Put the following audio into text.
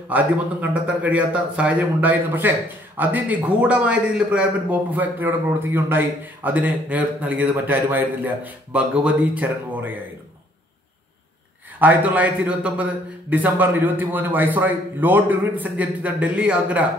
ആദ്യമൊന്നും കണ്ടെത്താൻ കഴിയാത്ത സാഹചര്യം ഉണ്ടായിരുന്നു. പക്ഷേ അതിനിഗൂഢമായ രീതിയിൽ പ്രകാരം ഒരു ബോംബ് ഫാക്ടറി അവിടെ പ്രവർത്തിക്കുകയുണ്ടായി. അതിന് നേതൃത്വം നൽകിയത് മറ്റാരുമായിരുന്നില്ല, Bhagavathi Charan വോറയായിരുന്നു. 1929 December 23 viceroy Lord Irwin സഞ്ചരിച്ച ഡൽഹി ആഗ്ര